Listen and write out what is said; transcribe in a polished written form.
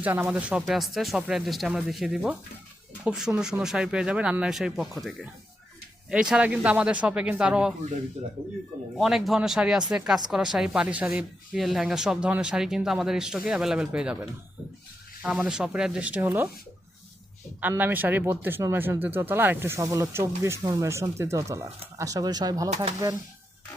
চান আমাদের শপে আসতে, শপের অ্যাড্রেসটি আমরা দেখিয়ে দিব। খুব সুন্দর সুন্দর শাড়ি পেয়ে যাবেন আন্নামি শাড়ির পক্ষ থেকে। এছাড়া কিন্তু আমাদের শপে কিন্তু আরও অনেক ধরনের শাড়ি আছে, কাজ করা শাড়ি, পাটি শাড়ি, বিয়ের লেহেঙ্গা, সব ধরনের শাড়ি কিন্তু আমাদের স্টকে অ্যাভেলেবেল পেয়ে যাবেন। আর আমাদের শপের অ্যাড্রেসটি হলো আন্নামি শাড়ি, 32 নূর ম্যানশন তৃতীয় তলা। আরেকটি শপ হলো 24 নূর ম্যানশন তৃতীয় তলা। আশা করি সবাই ভালো থাকবেন।